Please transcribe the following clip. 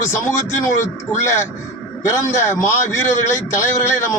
சமூகத்தின் உள்ள பிறந்த மா வீரர்களை, தலைவர்களை நம்ம.